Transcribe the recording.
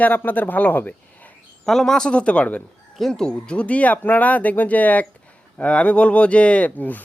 আপনাদের ভালো হবে, ভালো মাছও ধরতে পারবেন। কিন্তু যদি আপনারা দেখবেন যে আমি বলবো যে